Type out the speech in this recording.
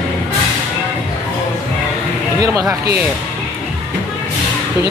Ini rumah sakit.